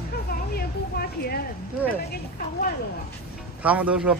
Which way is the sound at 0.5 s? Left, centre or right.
Left.